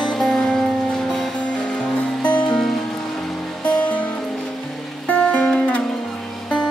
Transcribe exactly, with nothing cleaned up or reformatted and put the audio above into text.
(no speech)